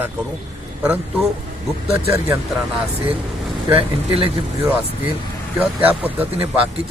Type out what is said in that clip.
करू, परंतु गुप्तचर यंत्रणा असेल किंवा इंटेलिजन्स ब्युरो असतील किंवा त्या पद्धतीने बाकीचे.